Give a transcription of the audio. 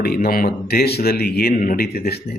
ನಮ್ಮ ದೇಶದಲ್ಲಿ ಏನು ನಡೀತಿದೆ ಸ್ನೇಹಿತರೆ.